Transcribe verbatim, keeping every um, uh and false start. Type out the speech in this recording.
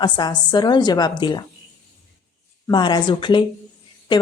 असा सरळ जबाब दिला. महाराज उठले.